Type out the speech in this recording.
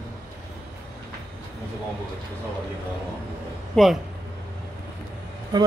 No sé cómo porque esa varita no. Why?